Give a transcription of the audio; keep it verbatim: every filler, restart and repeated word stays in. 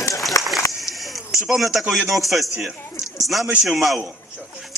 Przypomnę taką jedną kwestię. Znamy się mało.